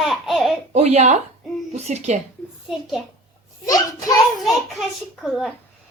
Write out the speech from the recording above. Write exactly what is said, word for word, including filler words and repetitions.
Evet. O yağ, bu sirke. Sirke. Sirke ve kaşık kullan.